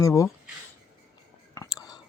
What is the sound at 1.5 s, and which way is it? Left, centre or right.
Whispering, centre.